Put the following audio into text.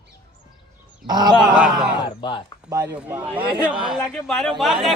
બાર બાર. બાર્યો બાર. મને લાગે બારે બાર.